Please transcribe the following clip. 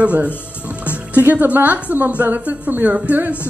Service. To get the maximum benefit from your appearance.